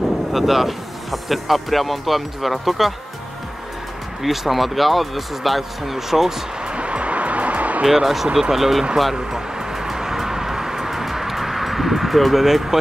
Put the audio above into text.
Tada apremontuojam dviratuką, grįžtam atgal, visus daiktus ant viršaus ir aš judu toliau link Larviko. Jau beveik.